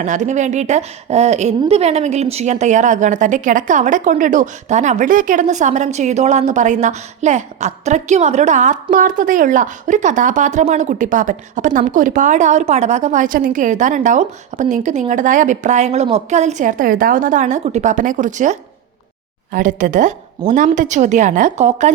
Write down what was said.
അതിന് വേണ്ടിയിട്ട് എന്ത് വേണമെങ്കിലും ചെയ്യാൻ തയ്യാറാകുകയാണ്. തന്റെ കിടക്ക അവിടെ കൊണ്ടിടൂ, താൻ അവിടെ കിടന്ന് സമരം ചെയ്തോളാം എന്ന് പറയുന്ന അല്ലേ, അത്രയ്ക്കും അവരോട് ആത്മാർത്ഥതയുള്ള ഒരു കഥാപാത്രമാണ് കുട്ടിപ്പാപ്പൻ. അപ്പം നമുക്ക് ഒരുപാട് ആ ഒരു പാഠഭാഗം വായിച്ചാൽ നിങ്ങൾക്ക് എഴുതാനുണ്ടാവും. അപ്പം നിങ്ങൾക്ക് നിങ്ങളുടേതായ അഭിപ്രായങ്ങളും ഒക്കെ അതിൽ ചേർത്ത് എഴുതാവുന്നതാണ് കുട്ടിപ്പാപ്പനെ കുറിച്ച്. അടുത്തത് മൂന്നാമത്തെ ചോദ്യമാണ്. കോക്കാൻ.